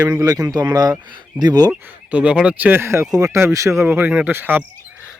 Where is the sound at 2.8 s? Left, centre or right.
Right.